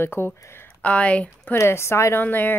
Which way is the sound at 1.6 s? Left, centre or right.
Left.